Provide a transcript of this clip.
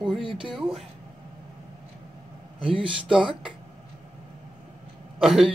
What are you doing? Are you stuck? Are